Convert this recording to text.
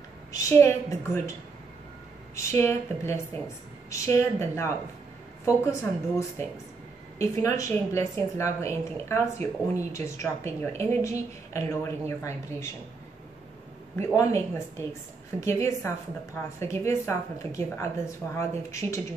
Share the good. Share the blessings. Share the love. Focus on those things. If you're not sharing blessings, love, or anything else, you're only just dropping your energy and lowering your vibration. We all make mistakes. Forgive yourself for the past. Forgive yourself and forgive others for how they've treated you.